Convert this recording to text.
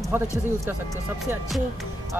बहुत अच्छे से यूज़ कर सकते हो। सबसे अच्छे।